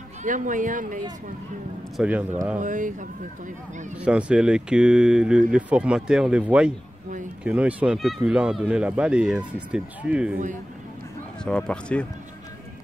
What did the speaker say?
Il y a moyen, mais ils sont un peu. Ça viendra. Oui, avec le temps, ils vont grandir. L'essentiel est que le formateur les voie, que non, ils sont un peu plus lents à donner la balle et insister dessus. Ça va partir.